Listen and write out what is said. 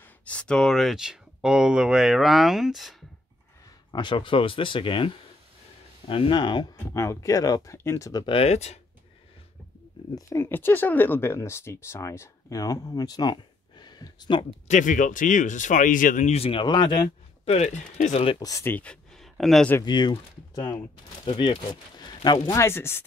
Storage all the way around. I shall close this again. And now I'll get up into the bed. I think it is a little bit on the steep side, you know. I mean, it's not difficult to use. It's far easier than using a ladder, but it is a little steep. And there's a view down the vehicle. Now, why is it